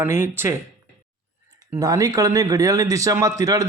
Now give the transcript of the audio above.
છે. નાની કળને ઘડિયાળની દિશામાં તિરાડ.